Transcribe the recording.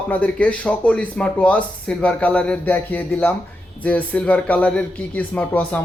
আপনাদেরকে সকল smart watch silver কালারের দেখিয়ে দিলাম যে সিলভার কালারের কি কি স্মার্ট ওয়াচ।